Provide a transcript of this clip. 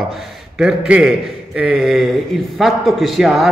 Perché il fatto che sia